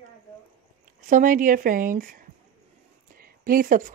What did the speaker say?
So my dear friends, please subscribe.